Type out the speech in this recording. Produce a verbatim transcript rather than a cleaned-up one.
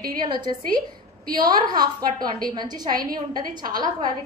Material వచ్చేసి pure half పట్టు అండి. మంచి షైనీ ఉంటుంది, చాలా క్వాలిటీ.